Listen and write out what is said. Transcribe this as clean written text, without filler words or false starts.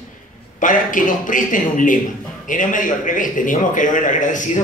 para que nos presten un lema. Era medio al revés, teníamos que haber agradecido.